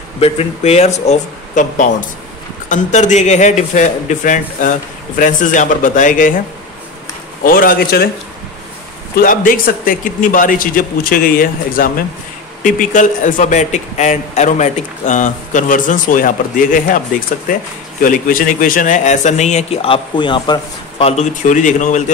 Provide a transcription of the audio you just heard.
Between pairs of compounds. अंतर दिए गए हैं, डिफरेंसेस यहाँ पर बताए गए हैं। और आगे चले तो आप देख सकते हैं कितनी बार ये चीज़ें पूछे गई है एग्जाम में। Typical aliphatic and aromatic conversions वो यहाँ पर दिए गए हैं, आप देख सकते हैं। केवल इक्वेशन इक्वेशन है, ऐसा नहीं है कि आपको यहाँ पर फालतू की थ्योरी देखने को मिलती है।